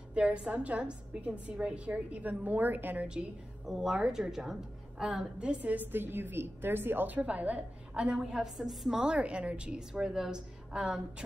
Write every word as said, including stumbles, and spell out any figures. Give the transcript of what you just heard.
There are some jumps we can see right here, even more energy, larger jump. Um, this is the U V, there's the ultraviolet, and then we have some smaller energies where those um,